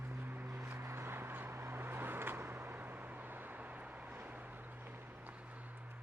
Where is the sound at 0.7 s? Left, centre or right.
Right.